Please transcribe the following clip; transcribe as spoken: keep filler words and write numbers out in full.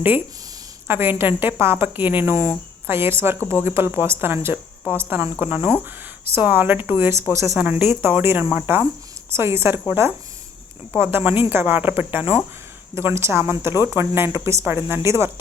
అవి ఏంటంటే పాపకి నేను ఫైవ్ ఇయర్స్ వరకు భోగిపళ్ళు పోస్తానని చెప్ పోస్తాను అనుకున్నాను. So already two years పోసేసానండి, third year అనమాట. సో ఈసారి కూడా పోద్దామని ఇంకా ఆర్డర్ పెట్టాను. ఇదిగోండి చామంతులు twenty nine rupees పడిందండి. ఇది వర్త్.